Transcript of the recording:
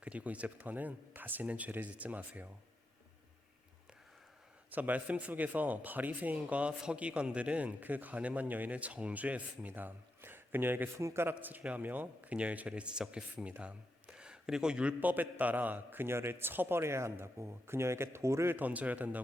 그리고 이제부터는 다시는 죄를 짓지 마세요. 자, 말씀 속에서 바리새인과 서기관들은 그 간음한 여인을 정죄했습니다. 그녀에게 손가락질을 하며 그녀의 죄를 지적했습니다. 그리고 율법에 따라 그녀를 처벌해야 한다고, 그녀에게 돌을 던져야 된다고.